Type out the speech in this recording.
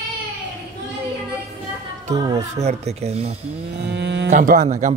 Tuvo suerte que no. Campana, campana.